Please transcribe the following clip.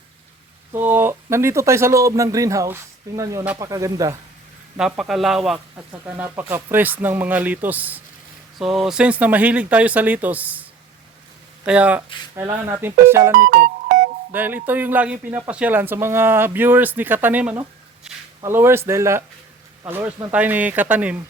So, nandito tayo sa loob ng greenhouse. Tingnan nyo, napakaganda. Napakalawak at saka napaka-fresh ng mga litos. So, since na mahilig tayo sa litos, kaya kailangan natin pasyalan ito. Dahil ito yung laging pinapasyalan sa mga viewers ni Katanim, ano? Followers, dahil followers man tayo ni Katanim.